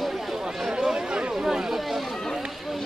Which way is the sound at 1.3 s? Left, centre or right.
Centre.